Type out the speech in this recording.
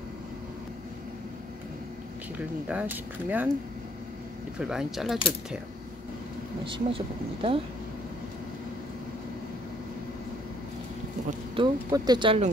기른다 싶으면 잎을 많이 잘라줘도 돼요. 한번 심어줘 봅니다. 이것도 꽃대 자른.